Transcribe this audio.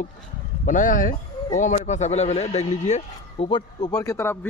बनाया है वो हमारे पास अवेलेबल है, देख लीजिए। ऊपर की तरफ भी।